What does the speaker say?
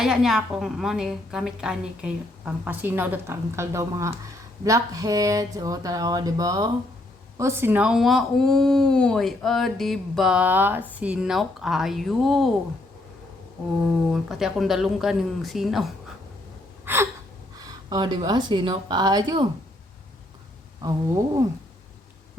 Kaya niya ako mo ni gamit kani kay pangpasinaw daw tangkal daw mga blackheads o tanawa, di ba? O sinawa uy, o di ba? Sinaw kayo. Oh, pati akong dalunggan ng sinaw. Oh, di ba? Sinaw kayo. Oh.